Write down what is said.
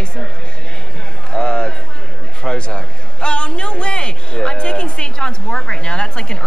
Jason? Prozac. Oh, no way. Yeah. I'm taking St. John's wort right now. That's like an